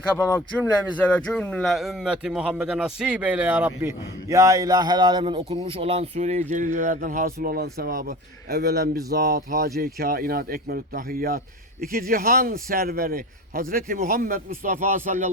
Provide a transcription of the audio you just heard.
Kapamak cümlemize ve cümle ümmeti Muhammed'e nasip eyle ya Rabbi. Ya İlahel Alemin okunmuş olan Sure-i Celile'lerden hasıl olan sevabı evvelen bizzat Hace-i Kainat Ekmelü't Tahiyyat iki cihan serveri Hazreti Muhammed Mustafa sallallahu